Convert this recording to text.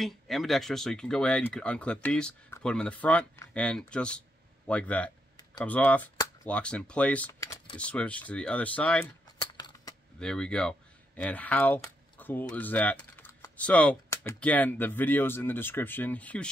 Ambidextrous, so you can go ahead, you can unclip these, put them in the front, and just like that. Comes off, locks in place. You can switch to the other side. There we go. And how cool is that? So, again, the video's in the description. Huge